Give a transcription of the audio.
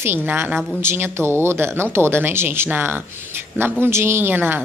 Enfim, na bundinha toda, não toda, né, gente? Na bundinha,